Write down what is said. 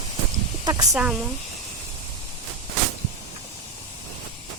Так само.